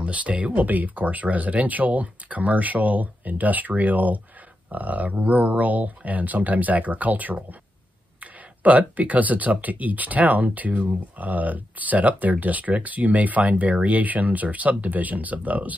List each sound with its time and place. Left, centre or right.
0.0 s speech: right